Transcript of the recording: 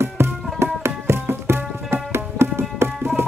(no speech)